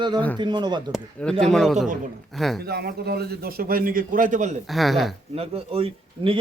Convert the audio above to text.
ধরেন 3 মণ ওভার ধরবে, কিন্তু আমি এটা 3 মণ ওভার ধরবে। অত বলবো না। হ্যাঁ। কিন্তু আমার কথা হলো যে দর্শক ভাই নিকে কুড়াইতে পারলে হ্যাঁ। না তো ওই নিকে।